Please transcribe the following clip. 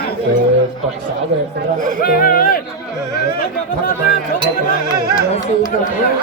เปิดปักษาแหวกรังตัว พัฒนาเข้าไป เหลือ4-5